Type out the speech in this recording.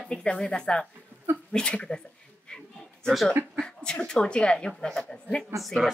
ってきた上田さん、見てください。ちょっとオチが良くなかったですね。すいません。